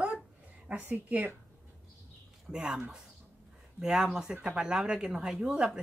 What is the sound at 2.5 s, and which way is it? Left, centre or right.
Speech, centre.